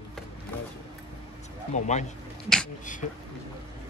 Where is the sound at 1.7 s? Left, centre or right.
Left.